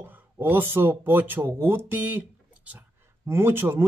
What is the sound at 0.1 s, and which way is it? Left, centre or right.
Speech, right.